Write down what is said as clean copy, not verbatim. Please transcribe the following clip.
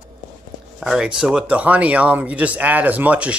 All right, so with the honey, you just add as much as